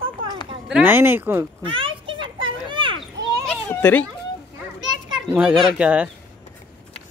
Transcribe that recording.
नहीं नहीं, तेरी मैं क्या है।